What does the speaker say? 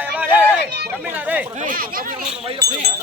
டேய், கம்மிடா டேய்.